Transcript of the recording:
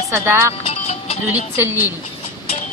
صداق لوليد تليلي.